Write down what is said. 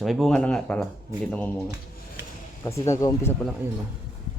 May bunga na nga pala, hindi namumunga. Kasi nag-uumpisa pa lang, ayun oh.